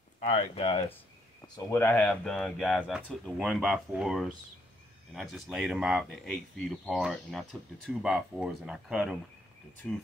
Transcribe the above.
All right, guys. So what I have done, guys, I took the 1x4s and I just laid them out. They're 8 feet apart. And I took the 2x4s and I cut them to 2